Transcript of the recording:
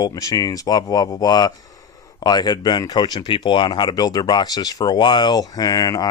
Machines, blah, blah, blah, blah. I had been coaching people on how to build their boxes for a while, and